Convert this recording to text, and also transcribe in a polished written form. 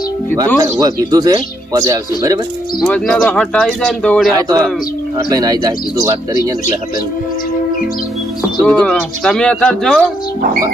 કીધું? હોય, કીધું છે, પદે આવશે, બરાબર. રોજના તો હટાઈ જાય ને તો વળી હા, તો આપણે હટ લઈને આવી જાય, કીધું, વાત કરી ને એટલે હટ લઈને. તો તમે અત્યારે જો.